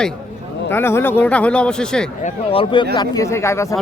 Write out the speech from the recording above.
তাহলে হলো গরুটা হলো অবশেষে। এখন অল্প একটু আটকেছে গাই বাচ্চা।